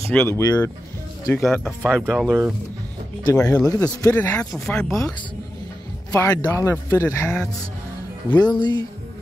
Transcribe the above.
It's really weird. You got a $5 thing right here. Look at this, fitted hats for $5. $5 fitted hats. Really?